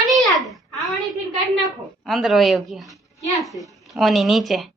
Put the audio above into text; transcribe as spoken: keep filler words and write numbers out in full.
નહીં લાગે. આવણીથી કાઢી નાખો. અંદર વયો ગયો. ક્યાં છે? ઓની નીચે.